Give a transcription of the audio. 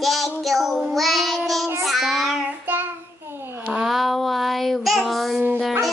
Twinkle, little star, how I wonder.